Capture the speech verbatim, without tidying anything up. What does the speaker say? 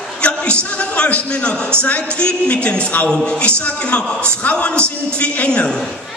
Ja, ich sage euch Männer, seid lieb mit den Frauen. Ich sage immer, Frauen sind wie Engel.